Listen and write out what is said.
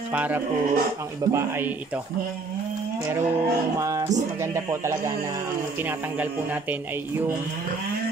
Para po ang ibaba ay ito. Pero mas maganda po talaga na ang tinatanggal po natin ay yung